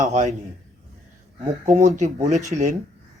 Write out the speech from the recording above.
হয়নি। মুখ্যমন্ত্রী বলেছিলেন।